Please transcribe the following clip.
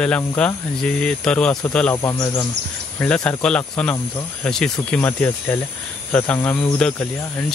जाल्यार आमकां जी तरव आसा तो लावपाक मेळचो ना, म्हणल्यार सारको लागचो ना आमचो अशी सुकी माती आसली जाल्यार. सो आतां हांगा आमी उदक घालया आनी.